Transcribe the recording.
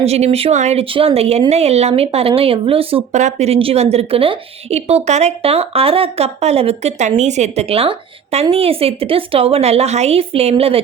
5 நிமிஷம் ஆயிடுச்சு. அந்த எண்ணெய் எல்லாமே பாருங்கள் எவ்வளோ சூப்பராக பிரிஞ்சு வந்திருக்குன்னு. இப்போது கரெக்டாக அரை கப் அளவுக்கு தண்ணி சேர்த்துக்கலாம். தண்ணியை சேர்த்துட்டு ஸ்டவ்வை நல்லா ஹை ஃப்ளேமில்.